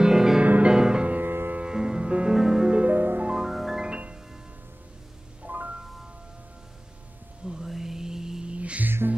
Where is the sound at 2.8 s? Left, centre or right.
Right.